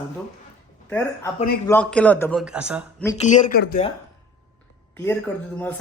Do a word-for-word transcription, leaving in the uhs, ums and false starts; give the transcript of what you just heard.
सांगतो. तर आपण एक ब्लॉग केला होता बघ असा, मी क्लिअर करतोय, क्लिअर करतो तुम्हाला.